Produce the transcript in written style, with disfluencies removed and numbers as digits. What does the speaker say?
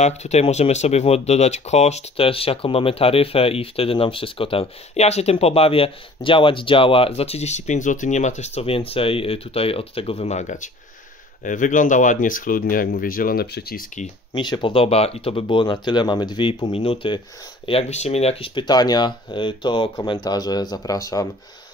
Tak, tutaj możemy sobie dodać koszt też, jaką mamy taryfę i wtedy nam wszystko tam. Ja się tym pobawię, działać działa, za 35 zł nie ma też co więcej tutaj od tego wymagać. Wygląda ładnie, schludnie, jak mówię, zielone przyciski. Mi się podoba i to by było na tyle, mamy 2,5 minuty. Jakbyście mieli jakieś pytania, to komentarze, zapraszam.